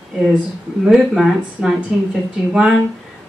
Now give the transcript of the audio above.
Is Movements, 1951.